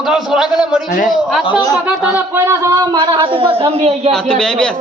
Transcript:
સોળા ગલે મરી ગયો. આ તો પગા તને કોઈના સવાલ મારા હાથ ઉપર જમ બેહી ગયા આ તો બે બે.